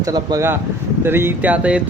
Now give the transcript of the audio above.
चला बघा, तरी इथे आता हे.